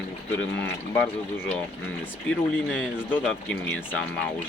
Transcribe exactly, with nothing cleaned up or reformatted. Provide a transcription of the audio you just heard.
który ma bardzo dużo mm, spiruliny z dodatkiem mięsa małży.